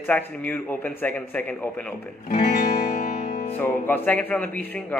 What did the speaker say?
It's actually mute, open, second, second, open, open. So got second fret on the B string, got